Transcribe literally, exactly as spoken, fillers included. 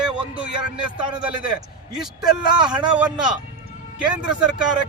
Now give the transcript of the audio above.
ಒಂದು ಎರಡನೇ ಸ್ಥಾನದಲ್ಲಿದೆ. ಇಷ್ಟೆಲ್ಲ ಹಣವನ್ನ ಕೇಂದ್ರ ಸರ್ಕಾರ.